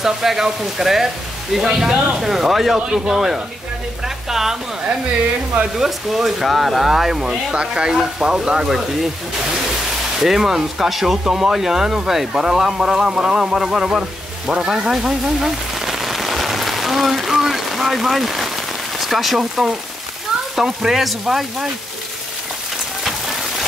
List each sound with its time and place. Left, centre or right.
0.0 s speech: centre
4.3 s speech: centre
5.8 s speech: centre
7.5 s speech: right
10.1 s speech: centre
14.6 s rain on surface: centre
18.9 s speech: centre